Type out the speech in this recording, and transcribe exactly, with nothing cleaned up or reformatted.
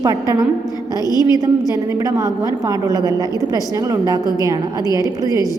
പട്ടണം ഈ വിധം ജനനിബിഡമാകുവാൻ പാടുള്ളതല്ല. ഇത് പ്രശ്നങ്ങളുണ്ടാക്കുകയാണ്, അധികാരി പ്രതിവചിച്ചു.